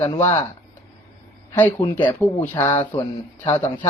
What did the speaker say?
กันว่า ให้คุณแก่ผู้บูชาส่วนชาวต่างชาติ